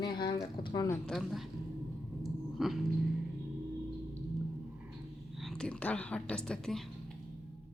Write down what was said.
ಹಂಗೆ ಕುತ್ಕೊಂಡು ಅಂತಂದು ತಿಂತಾಳೆ, ಹೊಟ್ಟೆ ಹಸ್ತೈತಿ.